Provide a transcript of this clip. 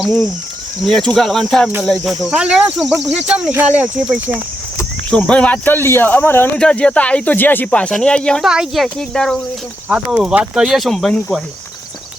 હું નેચું ગાલવાનું થાય એમને લઈ જતો. હા, લેડો, શું પૂછે ચમ નહીં હાલે છે પૈસા? સોમભાઈ વાત કરી લઈએ. અમારે અનુજા જે તો આવી તો જ્યાં છે, પાછા નહીં આવી. તો આવી ગયા છે એક દાડો એ તો. હા, તો વાત કરીએ સોમભાઈ નું કહે.